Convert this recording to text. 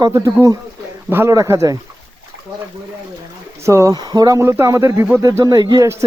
কতটুকু ভালো রাখা যায়। সো ওরা মূলত আমাদের বিপদের জন্য এগিয়ে আসছে।